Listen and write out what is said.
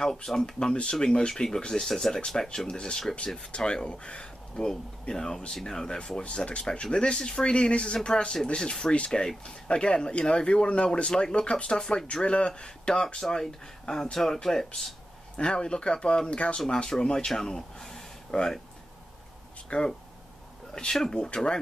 Helps. I'm assuming most people, because this says ZX Spectrum, the descriptive title, will, you know, obviously know, therefore it's ZX Spectrum. This is 3D and this is impressive. This is Freescape. Again, you know, if you want to know what it's like, look up stuff like Driller, Darkside, and Total Eclipse. And how you look up Castle Master on my channel. Right, let's go. I should have walked around.